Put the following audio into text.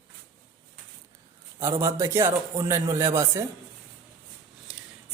আরও বাদ বাকি আরও অন্যান্য ল্যাব আছে।